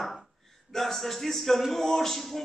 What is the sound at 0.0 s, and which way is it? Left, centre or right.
A man's voice, centre.